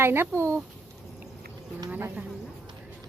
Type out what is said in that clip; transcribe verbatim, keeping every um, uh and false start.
นะปู มาแล้วค่ะ